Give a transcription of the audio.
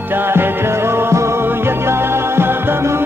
တၢ်အဲၣ်တအိၣ်ယသးသမူ